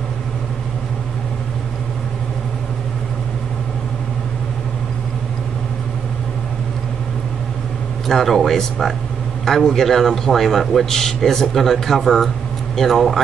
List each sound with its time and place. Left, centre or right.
8.1 s a man's voice: centre